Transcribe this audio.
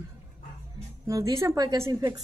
Nos dicen pues que es infección.